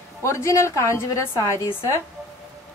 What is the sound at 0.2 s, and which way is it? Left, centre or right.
A woman's voice, left.